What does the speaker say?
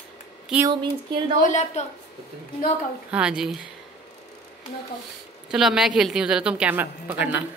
KO means kill no laptop, knockout. हाँ जी, knockout. चलो अब मैं खेलती हूँ, जरा तुम कैमरा पकड़ना।